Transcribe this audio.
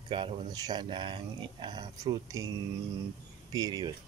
Karoon na siya ng fruiting period.